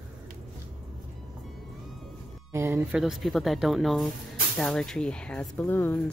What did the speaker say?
And for those people that don't know, Dollar Tree has balloons.